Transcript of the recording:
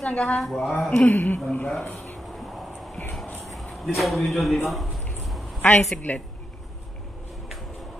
Langga ha? Wow. Ganda. Dito ako video dito. Ay, saglit.